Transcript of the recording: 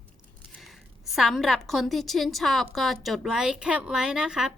สำหรับคนที่ชื่นชอบก็จดไว้แคปไว้นะคะ